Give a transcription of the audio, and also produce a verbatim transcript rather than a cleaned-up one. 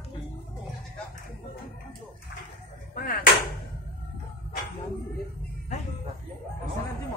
Mangan. Eh, nanti.